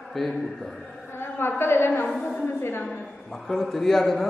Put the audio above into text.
பேய் கூத்தாடும். ஆனா மக்கள் எல்லாம் நம்ப தானே செய்றாங்க. மக்களுக்கு தெரியாதுன்னா.